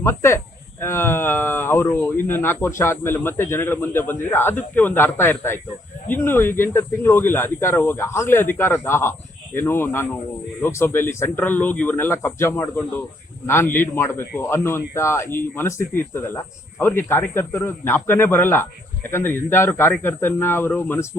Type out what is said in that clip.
ಮತ್ತೆ ಅವರು ಇನ್ನು 4 ವರ್ಷ ಆದ್ಮೇಲೆ ಮತ್ತೆ ಜನಗಳ ಮುಂದೆ ಬಂದಿದ್ರೆ ಅದಕ್ಕೆ ಒಂದು ಅರ್ಥ ಇರ್ತಾ ಇತ್ತು. ಇನ್ನು ಈಗ 8 ತಿಂಗಳು ಹೋಗಿಲ್ಲ ಅಧಿಕಾರ ಹೋಗಿ, ಆಗ್ಲೇ ಅಧಿಕಾರ ದಾಹ ಏನು, ನಾನು ಲೋಕಸಭೆಯಲ್ಲಿ ಸೆಂಟ್ರಲ್ ಹೋಗಿ ಇವ್ರನ್ನೆಲ್ಲ ಕಬ್ಜಾ ಮಾಡಿಕೊಂಡು ನಾನು ಲೀಡ್ ಮಾಡಬೇಕು ಅನ್ನುವಂಥ ಈ ಮನಸ್ಥಿತಿ ಇರ್ತದಲ್ಲ, ಅವ್ರಿಗೆ ಕಾರ್ಯಕರ್ತರು ಜ್ಞಾಪಕನೇ ಬರಲ್ಲ. ಯಾಕಂದ್ರೆ ಎಂದಾರು ಕಾರ್ಯಕರ್ತನ ಅವರು ಮನಸ್ಫೂರ್ತಿ.